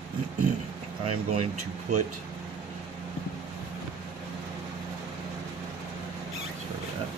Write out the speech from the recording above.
I'm going to put, sorry about that.